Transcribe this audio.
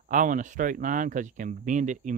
All in a straight line because you can bend it even.